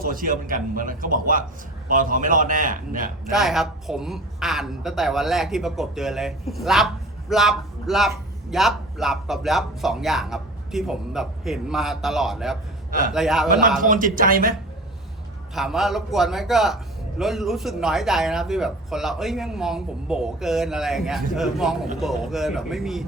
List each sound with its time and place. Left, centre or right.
0.0 s a man's voice: right
3.4 s a man's voice: centre
13.8 s a man's voice: right
15.5 s a man's voice: centre